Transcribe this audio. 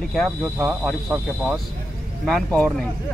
Handicap जो था आरिफ साहब के पास मैन पावर नहीं थी।